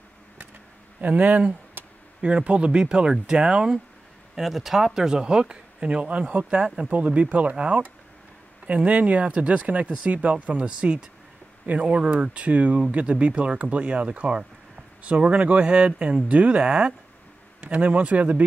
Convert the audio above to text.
And then you're going to pull the B-pillar down, and at the top there's a hook, and you'll unhook that and pull the B-pillar out. And then you have to disconnect the seat belt from the seat in order to get the B-pillar completely out of the car. So we're going to go ahead and do that. And then once we have the